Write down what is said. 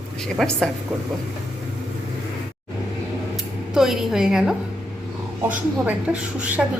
এবার সার্ভ করব। তৈরি হয়ে গেল অসম্ভব একটা সুস্বাদু।